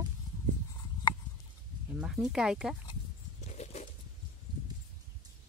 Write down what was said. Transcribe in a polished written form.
Je mag niet kijken.